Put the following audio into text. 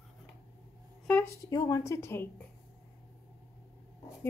First, you'll want to take your